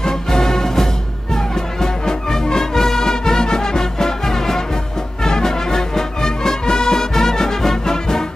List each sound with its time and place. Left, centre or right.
0.0 s music: centre